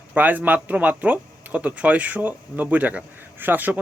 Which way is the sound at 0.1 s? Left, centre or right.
Right.